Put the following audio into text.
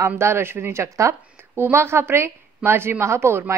आमदार अश्विनी जगताप, उमा खापरे, माजी महापौर.